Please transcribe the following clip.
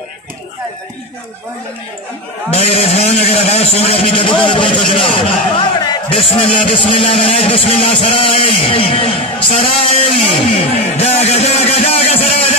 भाई रिजवान अगर आवाज सुन रहे अपनी गड्डी को पहुंचो जनाब। बिस्मिल्लाह बिस्मिल्लाह वराज बिस्मिल्लाह सराय सराय जागा जागा जागा सराय।